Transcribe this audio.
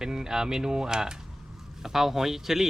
เป็นเมนู กะเพราหอยเชอรี่